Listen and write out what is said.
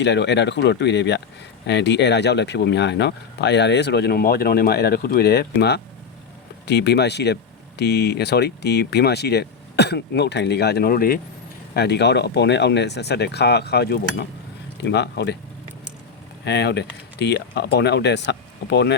ည့်လိုက်တော့ error တစ်ခုတော့တွေ့တယ်ဗျ။အဲဒီ error ကြောင့်လည်းဖြစ်ဖို့များတယ်နော်ဘာ error လဲဆိုတော့ကျွန်တော်မောကျွန်တော်နေမှာ error တစ်ခုတွေ့တယ်ဒီမှာဒီဘေးမှာရှိတဲ့ဒီ sorry ဒီဘေးမှာရှိတဲ့ ငုတ်ထိုင်လေးကကျွန်တော်တို့တွေအဲဒီကောင်တော့အပေါ်နဲ့အောက်နဲ့ဆက်ဆက်တဲ့ခါးကြိုးပေါ့နော်ဒီမှာဟုတ်တယ်အဲဟုတ်တယ်ဒီအပေါ်နဲ့အောက်တဲ့အပေါ်နဲ့